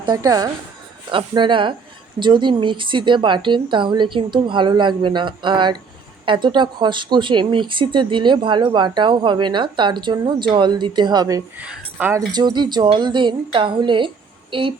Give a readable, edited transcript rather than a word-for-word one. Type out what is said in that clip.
পাতাটা আপনারা যদি মিক্সিতে বাটেন তাহলে কিন্তু ভালো লাগবে না, আর এতটা খসখসে মিক্সিতে দিলে ভালো বাটাও হবে না, তার জন্য জল দিতে হবে। আর যদি জল দেন তাহলে এই